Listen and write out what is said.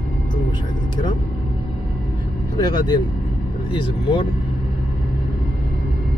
المشاهدين الكرام، حنا غاديين الإزمور.